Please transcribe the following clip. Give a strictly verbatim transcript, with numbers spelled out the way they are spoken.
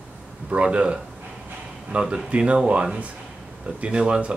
broader. Now the thinner ones, the thinner ones are